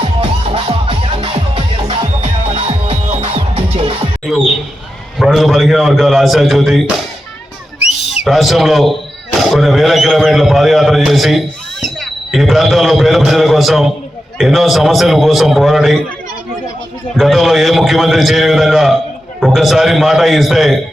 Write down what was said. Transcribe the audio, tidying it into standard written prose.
బడుగు బలహీన వర్గాల ఆశాజ్యోతి, రాష్ట్రంలో కొన్ని వేల కిలోమీటర్ల పాదయాత్ర చేసి ఈ ప్రాంతంలో పేద ప్రజల కోసం ఎన్నో సమస్యల కోసం పోరాడి గతంలో ఏ ముఖ్యమంత్రి చేయని విధంగా ఒక్కసారి మాట ఇస్తే.